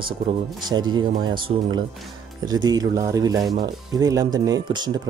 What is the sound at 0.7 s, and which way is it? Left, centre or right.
Speech, centre.